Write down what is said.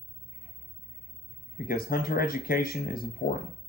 Because hunter education is important.